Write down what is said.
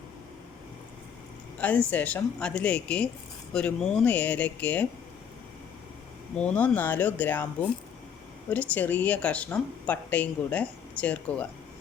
അതിനുശേഷം അതിലേക്ക് ഒരു 3 ഏലക്കയും 3-4 ഗ്രാമ്പും ഒരു ചെറിയ കഷ്ണം പട്ടയും കൂടെ ചേർക്കുക.